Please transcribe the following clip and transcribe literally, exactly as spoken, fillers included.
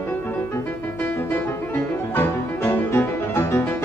(no speech)